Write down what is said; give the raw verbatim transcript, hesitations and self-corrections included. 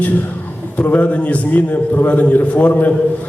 Проведені зміни, проведені реформи.